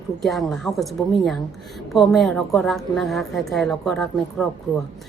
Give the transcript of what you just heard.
ทุกอย่างล่ะเฮาก็สิบ่มีหยังพ่อแม่เราก็รักนะคะ ใครๆเราก็รักในครอบครัว